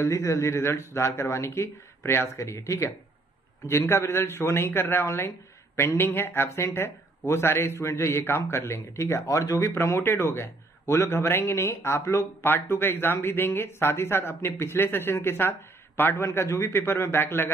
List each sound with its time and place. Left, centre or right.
0.0 s a man's voice: left